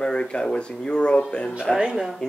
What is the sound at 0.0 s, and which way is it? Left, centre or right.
Speech, centre.